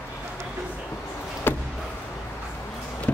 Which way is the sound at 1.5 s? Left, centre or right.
Left.